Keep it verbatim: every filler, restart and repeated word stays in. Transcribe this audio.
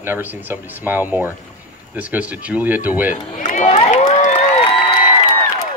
Never seen somebody smile more. This goes to Julia DeWitt.